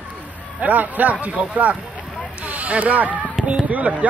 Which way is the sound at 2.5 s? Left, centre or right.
Right.